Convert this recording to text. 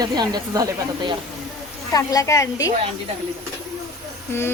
ते अंड्याचं झालंय आता तयार. टाकला काय अंडी? होय, अंडी टाकली.